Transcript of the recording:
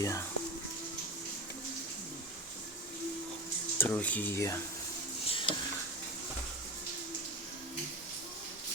Трохи є.